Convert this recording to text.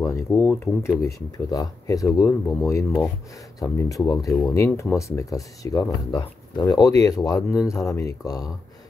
아니고 동격의 쉼표다. 해석은 뭐뭐인 뭐 산림소방대원인 토마스 메카스 씨가 말한다. 그 다음에 어디에서 왔는 사람이니까.